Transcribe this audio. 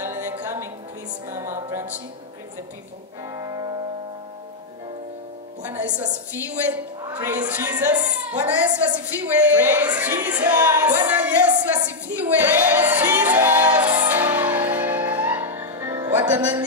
While they're coming, please, Mama Branchi, greet the people. Bwana Yesu asifiwe. Praise Jesus. Bwana Yesu asifiwe. Praise Jesus. Bwana Yesu asifiwe. Praise Jesus. Watanzania.